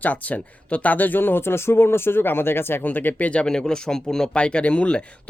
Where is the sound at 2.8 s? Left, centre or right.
Left.